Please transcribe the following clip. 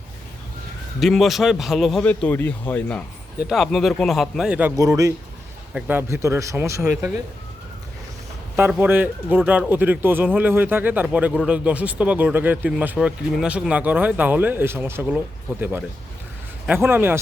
ডিম্বাশয় ভালোভাবে তৈরি হয় না। এটা আপনাদের কোনো হাত নাই, এটা গরুরই একটা ভিতরের সমস্যা হয়ে থাকে। তারপরে গরুটার অতিরিক্ত ওজন হলে হয়ে থাকে। তারপরে গরুটা যদি অসুস্থ বা গরুটাকে 3 মাস পর কৃমিনাশক না করা হয় তাহলে এই সমস্যাগুলো হতে পারে। এখন আমি